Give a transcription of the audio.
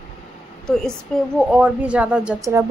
तो इस पे वो और भी ज़्यादा जच रहा है।